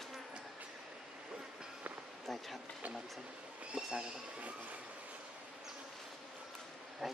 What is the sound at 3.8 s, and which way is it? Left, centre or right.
Speech, centre.